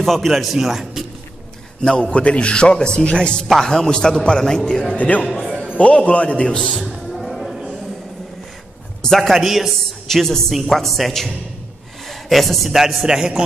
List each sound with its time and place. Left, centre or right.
0.0 s a man's voice: centre
1.8 s a man's voice: centre
3.4 s a man's voice: centre
4.9 s a man's voice: left
5.3 s music: centre
5.8 s a man's voice: left
6.8 s music: centre
9.1 s a man's voice: centre
9.4 s a man's voice: centre
10.0 s a man's voice: centre